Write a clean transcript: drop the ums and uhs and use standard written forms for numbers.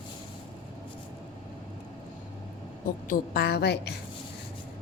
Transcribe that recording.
ปกตั๋วป๋าไว้